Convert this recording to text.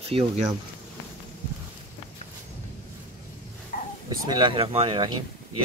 काफ़ी हो गया अब। बिस्मिल्लाहिर्रहमानिर्रहीम। ये।